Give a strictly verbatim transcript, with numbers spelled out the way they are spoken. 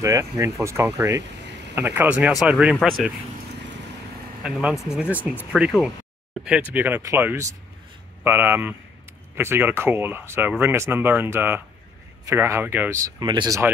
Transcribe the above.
It, reinforced concrete, and the colours on the outside really impressive. And the mountains in the distance, pretty cool. It appeared to be kind of closed, but um, looks like you got a call. So we'll ring this number and uh, figure out how it goes. And Melissa's hiding.